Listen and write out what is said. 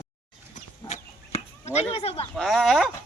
પતંગ વેચવા. હા.